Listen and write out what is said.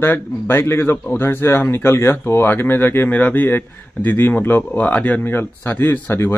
Bike लेके जब उधर से हम निकल गया तो आगे में जाके मेरा भी एक दीदी मतलब आदि आदमी का साथ ही शादी हुआ।